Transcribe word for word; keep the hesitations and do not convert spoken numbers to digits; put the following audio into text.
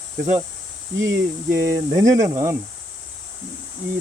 그래서 이 이제 내년에는 이.